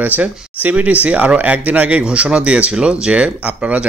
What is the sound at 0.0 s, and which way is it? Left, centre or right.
Speech, right.